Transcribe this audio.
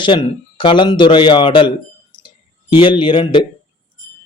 கலந்துரையாடல், இயல் 2.